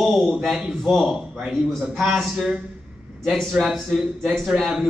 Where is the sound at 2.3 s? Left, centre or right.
Centre.